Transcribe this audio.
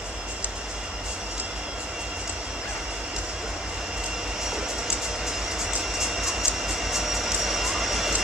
(no speech)